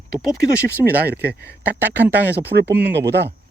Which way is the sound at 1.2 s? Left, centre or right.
Right.